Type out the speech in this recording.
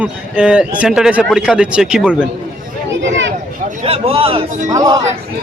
সেন্টারে এসে পরীক্ষা দিচ্ছে, কি বলবেন?